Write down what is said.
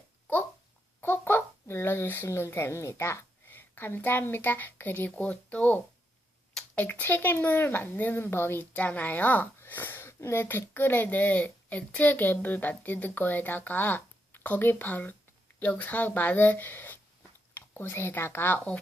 꼭 콕콕 눌러주시면 됩니다. 감사합니다. 그리고 또 액체괴물 만드는 법이 있잖아요. 근데 댓글에는 액체괴물 만드는 거에다가 거기 바로 영상 많은 곳에다가.